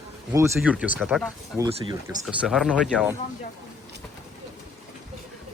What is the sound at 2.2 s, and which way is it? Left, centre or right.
Speech, centre.